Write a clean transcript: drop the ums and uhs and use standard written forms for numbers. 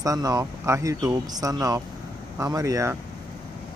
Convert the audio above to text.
Son of Ahitub, son of Amariah.